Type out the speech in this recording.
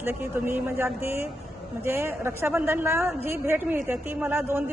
की तुम्ही म्हणजे अगदी म्हणजे रक्षाबंधनला जी भेट मिळते ती मला 2.